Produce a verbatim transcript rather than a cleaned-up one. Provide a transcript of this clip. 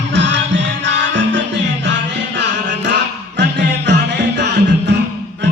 நானே நானே நானே நானே நானே நானே நானே.